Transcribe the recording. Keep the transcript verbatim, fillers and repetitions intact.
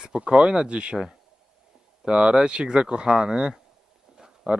Spokojna dzisiaj. Ta Resik zakochany. A